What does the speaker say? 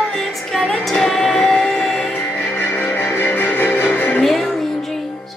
It's gonna take a million dreams.